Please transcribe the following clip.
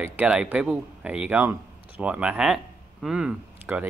G'day people, how you going? Just like my hat? Got